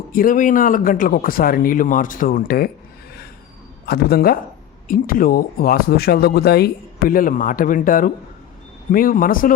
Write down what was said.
24 గంటలకు ఒక్కసారి నీళ్లు మార్చుతూ ఉంటే అద్భుతంగా ఇంటిలో వాస్తుదోషాలు తగ్గుతాయి, పిల్లల మాట వింటారు, మీ మనసులో.